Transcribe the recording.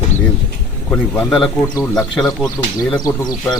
లేదు. కొన్ని వందల కోట్లు, లక్షల కోట్లు, వేల కోట్ల రూపాయలు.